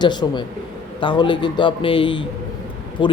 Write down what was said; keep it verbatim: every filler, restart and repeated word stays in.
সময়, তাহলে কিন্তু আপনি এই।